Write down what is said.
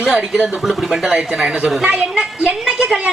அடிக்கல அந்த புள்ள இப்படி மெண்டல் ஆயிடுச்சு. நான் என்ன சொல்றது? நான் என்னைக்கு கல்யாணம்?